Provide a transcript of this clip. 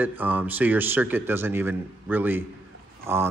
So your circuit doesn't even really